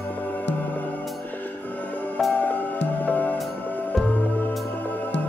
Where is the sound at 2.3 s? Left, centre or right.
Left.